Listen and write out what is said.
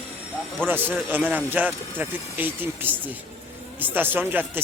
Burası Ömer Amca Trafik Eğitim Pisti. İstasyon Caddesi.